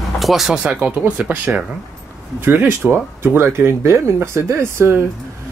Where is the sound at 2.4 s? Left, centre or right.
Right.